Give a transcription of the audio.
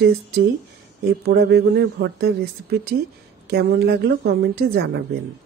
Tasty এই পোড়া বেগুনের ভর্তার রেসিপিটি কেমন লাগলো কমেন্টে জানাবেন।